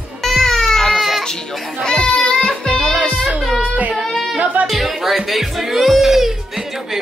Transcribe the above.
Ah, no seas chillo. No la asuste, no la asuste. No, papi. Right, they do. They do.